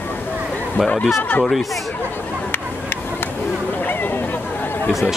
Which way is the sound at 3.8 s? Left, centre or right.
Left.